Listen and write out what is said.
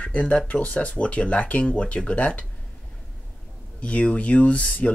in that process, what you're lacking, what you're good at. You use your